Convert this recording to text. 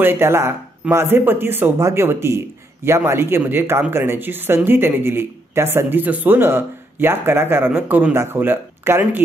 त्याला माझे पती सौभाग्यवती या मालिकेमध्ये काम करण्याची संधी त्यांनी दिली. त्या संधीचं सोनं या कलाकारानं करून दाखवलं, कारण की.